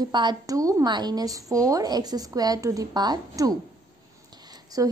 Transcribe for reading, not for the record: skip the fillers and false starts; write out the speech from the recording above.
Power 2 minus 4 x square to the power 2. So